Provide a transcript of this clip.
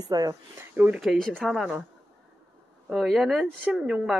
있어요. 요 이렇게 24만원. 얘는 16만원.